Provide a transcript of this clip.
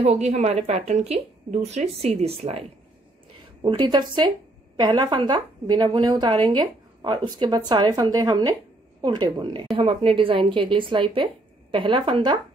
होगी हमारे पैटर्न की दूसरी सीधी सिलाई। उल्टी तरफ से पहला फंदा बिना बुने उतारेंगे और उसके बाद सारे फंदे हमने उल्टे बुनने। हम अपने डिजाइन की अगली सिलाई पे पहला फंदा।